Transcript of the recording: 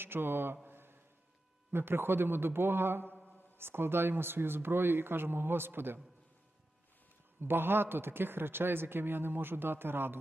Що ми приходимо до Бога, складаємо свою зброю і кажемо: Господи, багато таких речей, з якими я не можу дати раду.